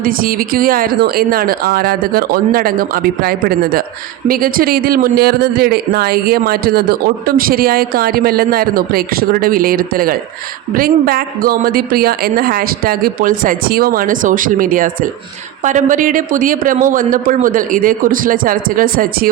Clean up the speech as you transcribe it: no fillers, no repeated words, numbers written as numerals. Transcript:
ജീവിക്കുകയായിരുന്നു എന്നാണ് ആരാധകർ ഒന്നടങ്കം അഭിപ്രായപ്പെടുന്നത്. മികച്ച രീതിയിൽ മുന്നേറുന്നതിനിടെ നായികയെ മാറ്റുന്നത് ഒട്ടും ശരിയായ കാര്യമല്ലെന്നായിരുന്നു പ്രേക്ഷകരുടെ വിലയിരുത്തലുകൾ. ബ്രിങ് ബാക്ക് ഗോമതി പ്രിയ എന്ന ഹാഷ്ടാഗ് ഇപ്പോൾ സജീവമാണ് സോഷ്യൽ മീഡിയാസിൽ. പരമ്പരയുടെ പുതിയ പ്രമോ വന്നപ്പോൾ മുതൽ ഇതേക്കുറിച്ചുള്ള ചർച്ചകൾ സജീവ.